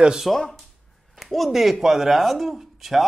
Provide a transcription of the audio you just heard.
Olha só, o D quadrado, tchau.